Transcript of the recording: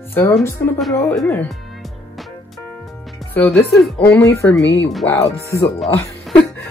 So I'm just gonna put it all in there. So this is only for me. Wow, this is a lot.